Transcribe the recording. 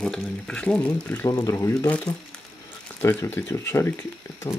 Вот оно не пришло, но пришло на другую дату. Кстати, вот эти вот шарики, это